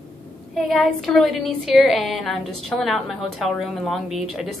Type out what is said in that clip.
Hey guys, Kimberly Denise here, and I'm just chilling out in my hotel room in Long Beach. I just